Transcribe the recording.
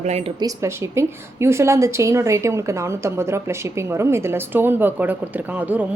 ₹9 plus shipping. யூஸ்வலாக அந்த செயினோட ரேட்டே உங்களுக்கு 450 ரூபா ப்ளஸ் ஷிப்பிங் வரும். இதில் ஸ்டோன் ஒர்க்கோட கொடுத்துருக்காங்க. அதுவும் ரொம்ப.